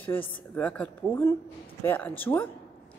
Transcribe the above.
Fürs Workout bruchen, wär an Schuh.